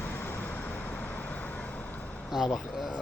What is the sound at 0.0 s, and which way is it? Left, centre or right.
Vehicle, left.